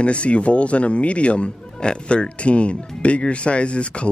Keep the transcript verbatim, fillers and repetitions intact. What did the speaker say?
Tennessee Vols and a medium at thirteen. Bigger sizes.